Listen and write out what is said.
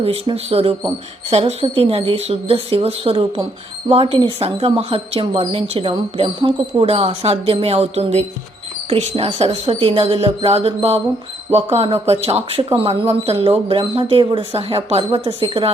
విష్ణు స్వరూపం, సరస్వతి నది శుద్ధ శివస్వరూపం. వాటిని సంఘ మహత్యం వర్ణించడం బ్రహ్మకు కూడా అసాధ్యమే అవుతుంది. కృష్ణ సరస్వతి నదుల ప్రాదుర్భావం ఒకానొక చాక్షుక మన్వంతంలో బ్రహ్మదేవుడు సహా పర్వత శిఖరాల.